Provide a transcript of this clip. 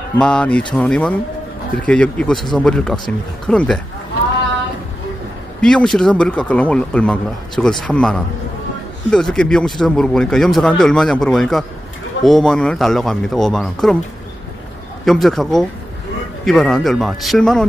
12,000원이면 이렇게 이곳에서 머리를 깎습니다. 그런데 미용실에서 머리를 깎으려면 얼마인가? 저거 3만원. 근데 어저께 미용실에서 물어보니까 염색하는데 얼마냐 물어보니까 5만원을 달라고 합니다. 5만원. 그럼 염색하고 이발하는데 얼마? 7만원.